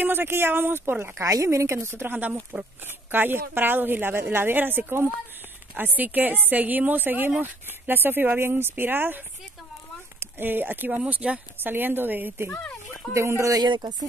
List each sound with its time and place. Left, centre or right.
0.0 s speech: right
1.1 s speech: right
10.2 s speech: right
11.6 s speech: right
13.1 s speech: right
13.5 s speech: right